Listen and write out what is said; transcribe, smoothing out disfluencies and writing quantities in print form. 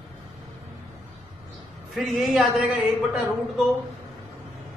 फिर यही आ जाएगा 1/√2।